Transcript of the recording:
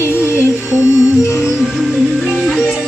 คุ้ม